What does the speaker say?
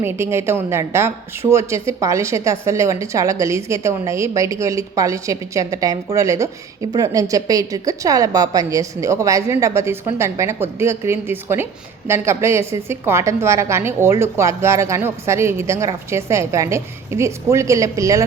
Meeting అయితే ఉందంట. Shoe వచ్చేసి పాలిష్ అయితే అస్సలు లేవండి, చాలా గలీజ్గా అయితే ఉన్నాయి. బయటికి వెళ్ళి పాలిష్ చేయించేంత టైం కూడా లేదు. ఇప్పుడు నేను చెప్పే ఈ ట్రిక్ చాలా బాగా పనిచేస్తుంది. ఒక వ్యాజ్లిన్ డబ్బా తీసుకొని దానిపైన కొద్దిగా క్రీమ్ తీసుకొని దానికి అప్లై చేసేసి కాటన్ ద్వారా కానీ ఓల్డ్ క్లాత్ ద్వారా కానీ ఒకసారి ఈ విధంగా రఫ్ చేస్తే అయిపోయండి. ఇది స్కూల్కి వెళ్ళే పిల్లల.